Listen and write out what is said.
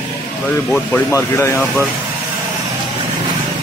ये बहुत बड़ी मार्केट है यहाँ पर।